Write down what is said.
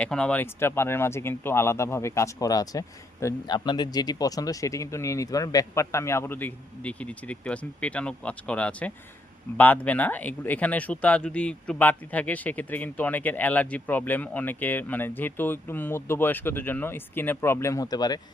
এখন আবার এক্সট্রা পাড়ের মাঝে কিন্তু আলাদাভাবে কাজ করা আছে। তো আপনাদের যেটি পছন্দ সেটি কিন্তু নিয়ে নিতে পারেন। ব্যাক পার্টটা আমি আবারও দেখিয়ে দিচ্ছি, দেখতে পাচ্ছেন পেটানো কাজ করা আছে, বাঁধবে না এগুলো। এখানে সুতা যদি একটু বাড়তি থাকে সেক্ষেত্রে কিন্তু অনেকের অ্যালার্জি প্রবলেম, অনেকের মানে যেহেতু একটু মধ্যবয়স্কদের জন্য স্কিনে প্রবলেম হতে পারে।